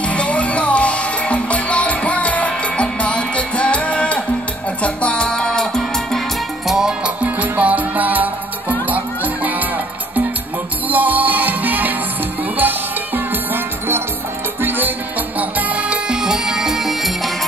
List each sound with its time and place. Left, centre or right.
0.1 s music: left
6.7 s music: centre
7.2 s music: right
10.9 s music: right
15.3 s music: right; by 17.3 s centre